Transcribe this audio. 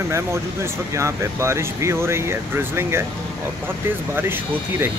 मैं मौजूद हूँ इस वक्त यहाँ पे बारिश भी हो रही है, ड्रिजलिंग है और बहुत तेज़ बारिश होती रही।